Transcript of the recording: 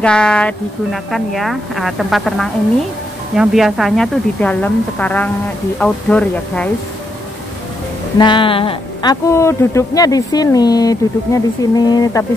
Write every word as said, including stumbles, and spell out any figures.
Nggak digunakan ya tempat renang ini yang biasanya tuh di dalam, sekarang di outdoor ya guys. Nah, aku duduknya di sini, duduknya di sini, tapi